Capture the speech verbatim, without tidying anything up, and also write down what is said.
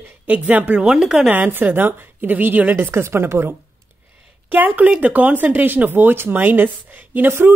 Example ஒன்னுக்கான ஆன்சரை தான் இந்த வீடியோவில் டிஸ்கஸ் பண்ண போகிறோம். Calculate the concentration of O H minus in a fruit.